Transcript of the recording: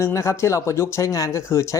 หนึ่งนะครับที่เราประยุกต์ใช้งานก็คือใช้